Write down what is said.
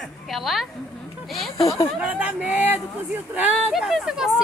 Quer lá? Uhum. Agora dá medo, cozinho tranca. Que é esse negocinho?